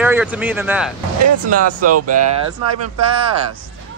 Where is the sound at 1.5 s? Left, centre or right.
Right.